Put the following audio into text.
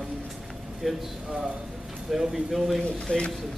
They'll be building a space that's